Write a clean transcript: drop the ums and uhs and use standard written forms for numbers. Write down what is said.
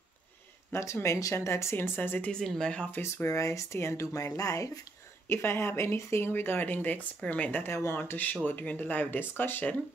Not to mention that since as it is in my office where I stay and do my live, if I have anything regarding the experiment that I want to show during the live discussion,